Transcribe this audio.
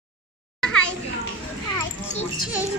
係。